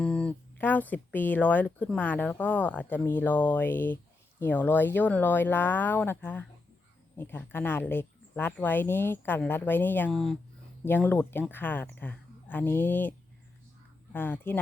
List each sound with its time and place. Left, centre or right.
0.0 s speech: centre